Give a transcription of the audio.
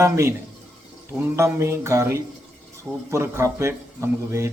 തുണ്ടൻ മീൻ കറി, super കപ്പയും നമുക്ക്.